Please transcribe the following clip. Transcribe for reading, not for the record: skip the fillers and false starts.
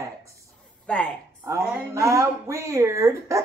Facts. Facts. I'm not weird.